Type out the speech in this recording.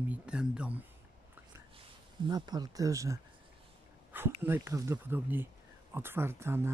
Ten dom. Na parterze najprawdopodobniej otwarta na